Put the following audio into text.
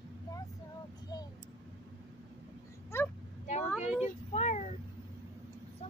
That's okay. Now we're gonna do fire.